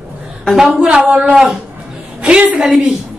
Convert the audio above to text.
Bangura, wallahi. Xi siga Libi.